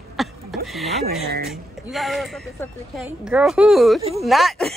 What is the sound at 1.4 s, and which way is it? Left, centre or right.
Speech, centre.